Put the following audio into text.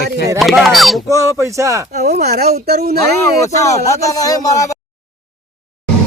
મૂકો હવે પૈસા. હવે મારે ઉતરવું નહીં. ઓછા ઊભા નહીં મારા.